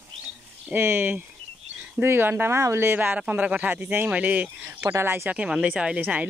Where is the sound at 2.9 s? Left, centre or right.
Right.